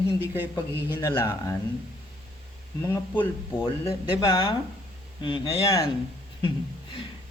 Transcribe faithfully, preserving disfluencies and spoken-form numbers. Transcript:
Hindi kayo paghihinalaan. Mga pulpol, 'di ba? Hmm, ayan.